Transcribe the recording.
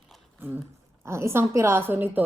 Ang isang piraso nito.